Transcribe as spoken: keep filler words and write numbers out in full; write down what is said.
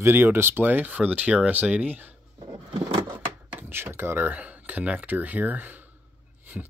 Video display for the T R S eighty. You can check out our connector here.